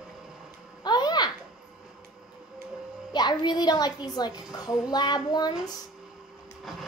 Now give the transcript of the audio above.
Oh, yeah. Yeah, I really don't like these, like, collab ones.